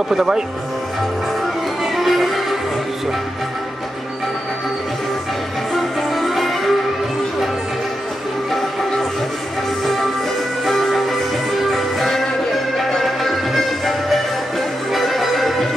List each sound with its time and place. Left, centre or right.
0.1 s speech: centre
2.0 s music: centre
5.8 s music: centre
10.6 s music: centre